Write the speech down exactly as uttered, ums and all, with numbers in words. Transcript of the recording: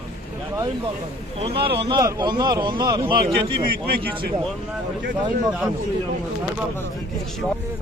Sayın Bakanım. Onlar onlar onlar onlar marketi büyütmek için. Sayın Bakanım. Sayın Bakanım.